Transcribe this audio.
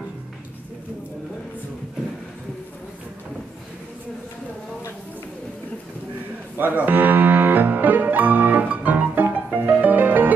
Пожалуйста.